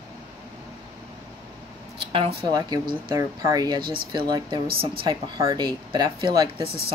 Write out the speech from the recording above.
I don't feel like it was a third party. I just feel like there was some type of heartache. But I feel like this is